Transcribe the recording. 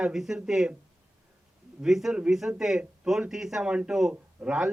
విసిరితే తోలు తీసామంటూ రాళ్ళు.